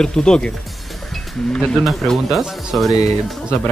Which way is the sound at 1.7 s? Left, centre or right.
Centre.